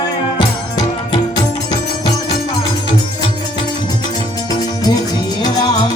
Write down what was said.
Shri Ram.